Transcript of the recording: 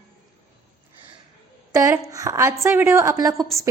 तर आजचा व्हिडिओ आपला खूप.